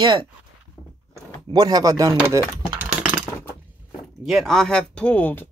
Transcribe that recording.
Yet, what have I done with it? Yet I have pulled